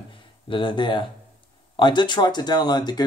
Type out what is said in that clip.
that are there. I did try to download the